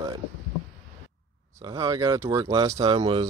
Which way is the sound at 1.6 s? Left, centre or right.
Centre.